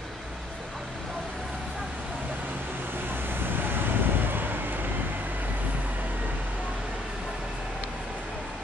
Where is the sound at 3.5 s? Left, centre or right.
Right.